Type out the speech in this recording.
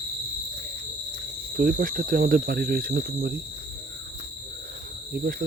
তো এই পাশটাতে আমাদের বাড়ি রয়েছে, নতুন বাড়ি। এই পাশটা।